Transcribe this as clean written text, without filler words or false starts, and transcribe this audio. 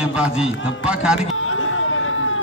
गेंदबाजी धप्पा खाने।